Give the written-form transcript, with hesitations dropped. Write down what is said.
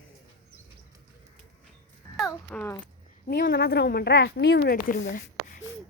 ஆ, நீ வந்து என்ன தெரியுமா பண்ணுற? நீ முன்னாடி திரும்ப.